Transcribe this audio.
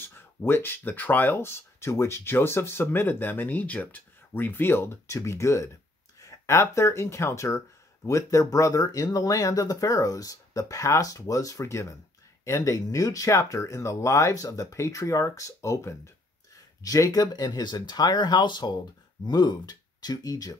Which the trials to which Joseph submitted them in Egypt revealed to be good. At their encounter with their brother in the land of the Pharaohs, the past was forgiven, and a new chapter in the lives of the patriarchs opened. Jacob and his entire household moved to Egypt.